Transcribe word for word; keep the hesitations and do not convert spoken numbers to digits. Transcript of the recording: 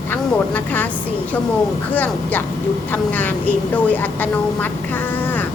ทั้งหมดนะคะ สี่ ชั่วโมงเครื่องจะหยุดทำงานเองโดยอัตโนมัติค่ะ